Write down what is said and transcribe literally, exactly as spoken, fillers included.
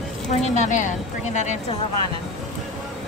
Bringing that in, bringing that into Havana.